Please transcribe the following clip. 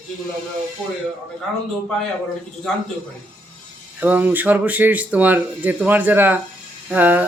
যেগুলো আমরা পড়ে অনেক আনন্দও পাই, আবার অনেক কিছু জানতেও পারি। এবং সর্বশেষ তোমার যারা।